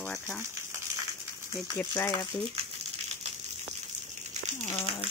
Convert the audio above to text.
हुआ था, ये गिर रहा है अभी। और।